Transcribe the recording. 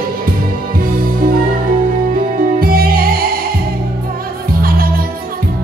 내가 사랑한 사람.